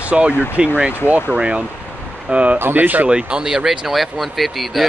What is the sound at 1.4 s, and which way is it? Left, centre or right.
Speech, right.